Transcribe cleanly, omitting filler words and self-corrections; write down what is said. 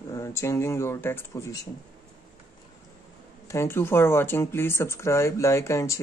changing your text position. Thank you for watching. Please subscribe, like and share.